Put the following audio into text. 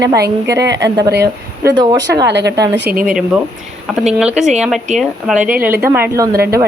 ഭയങ്കര എന്താ പറയുക, ഒരു ദോഷ കാലഘട്ടമാണ് ശനി വരുമ്പോൾ. അപ്പം നിങ്ങൾക്ക് ചെയ്യാൻ പറ്റിയ വളരെ ലളിതമായിട്ടുള്ള ഒന്ന് രണ്ട്.